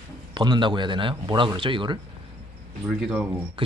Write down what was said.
벗는다고 해야 되나요? 뭐라 그러죠 이거를? 물기도 하고.